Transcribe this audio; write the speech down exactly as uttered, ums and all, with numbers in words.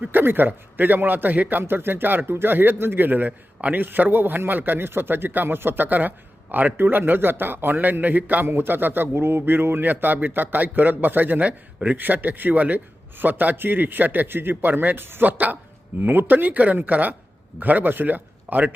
कमी करा. त्याच्यामुळं आता हे काम तर त्यांच्या आर टी ओच्या हेतनंच गेलेलं आहे. आणि सर्व वाहन मालकांनी स्वतःची कामं स्वतः करा. आर टी ओला न जाता ऑनलाईन ही कामं होतात. आता गुरु बिरू नेता बिता काय करत बसायचं नाही. रिक्षा टॅक्सीवाले स्वतःची रिक्षा टॅक्सीची परमिट स्वतः नूतनीकरण करा घर बसल्या. आर.